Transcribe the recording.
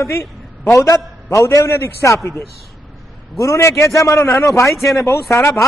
નથી. ભવદત્ત ભવદેવને દીક્ષા આપી દેશ. ગુરુને કહે છે, મારો નાનો ભાઈ છે એને બહુ સારા ભાવ.